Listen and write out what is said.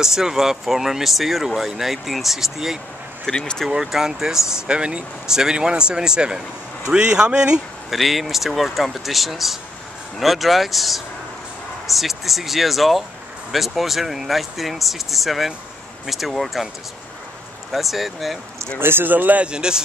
Silva, former Mr. Uruguay, 1968, 3 Mr. World Contests, 70, 71 and 77. Three, how many? 3 Mr. World competitions, no drugs, 66 years old, best poser in 1967 Mr. World Contest. That's it, man. This is a legend. This